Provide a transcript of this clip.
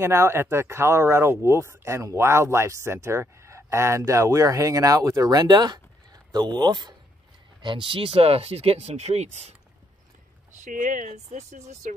Hanging out at the Colorado Wolf and Wildlife Center, and we are hanging out with Orenda, the wolf, and she's getting some treats. She is. This is just a